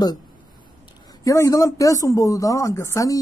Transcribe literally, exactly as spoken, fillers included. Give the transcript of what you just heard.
ஏன்னா இதெல்லாம் பேசும்போது தான் அங்கே சனி.